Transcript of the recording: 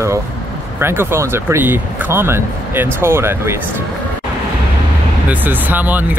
So Francophones are pretty common in Seoul at least. This is Samwon.